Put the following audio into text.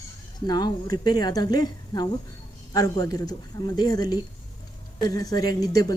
ನಾವು ರಿಪೇರಿ ಆದಾಗಲೇ ನಾವು ಆರೋಗ್ಯವಾಗಿರೋದು. ನಮ್ಮ ದೇಹದಲ್ಲಿ ಸರಿಯಾಗಿ ನಿದ್ದೆ.